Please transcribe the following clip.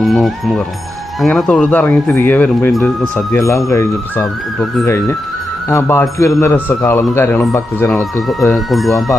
നോക്കുന്നു പറഞ്ഞു. അങ്ങനെ തൊഴുതിറങ്ങി തിരികെ വരുമ്പോൾ എന്റെ സദ്യ എല്ലാം കഴിഞ്ഞ് പ്രസാദമൊക്കെ കഴിഞ്ഞ് ബാക്കി വരുന്ന രസക്കാളും കാര്യങ്ങളും ഭക്തജനങ്ങൾക്ക് കൊണ്ടുപോകാൻ.